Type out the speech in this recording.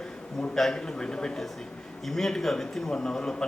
3 ప్యాకెట్లు బెడ్ పెట్టేసి ఇమీడియట్గా విత్ ఇన్ 1 అవర్లో.